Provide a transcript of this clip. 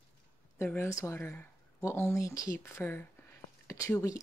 The rose water will only keep for 2 weeks.